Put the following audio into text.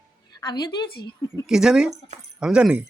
আমিও দিয়েছি। কি জানি, আমি জানি।